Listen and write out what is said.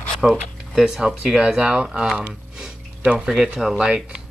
Hope this helps you guys out. Don't forget to like,